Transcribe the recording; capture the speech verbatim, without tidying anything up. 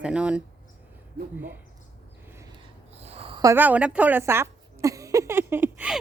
สนน ข่อยเว่านับโทรศัพท์